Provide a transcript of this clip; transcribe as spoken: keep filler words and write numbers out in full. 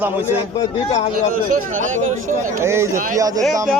দাম হয়েছে? এই যে পেঁয়াজের দাম।